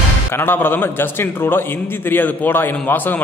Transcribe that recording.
Canada பிரதமர் Justin Trudeau Hindi தெரியாது போடா எனும் வாசகம்.